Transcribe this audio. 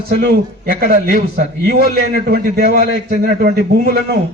సమస్యలు ఎక్కడ లేవు సార్. ఈవో లేనటువంటి దేవాలయకు చెందినటువంటి భూములను.